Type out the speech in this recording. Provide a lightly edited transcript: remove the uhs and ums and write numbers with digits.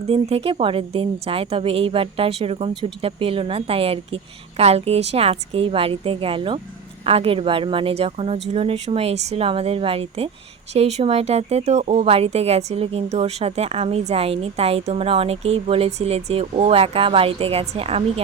দিন থেকে পরের দিন যায়। তবে এইবারটা সেরকম ছুটিটা পেলো না, তাই আর কি কালকে এসে আজকেই বাড়িতে গেল। আগের বার মানে যখন ও ঝুলনের সময় এসেছিলো আমাদের বাড়িতে, সেই সময়টাতে তো ও বাড়িতে গেছিলো, কিন্তু ওর সাথে আমি যাইনি। তাই তোমরা অনেকেই বলেছিলে যে ও একা বাড়িতে গেছে, আমি।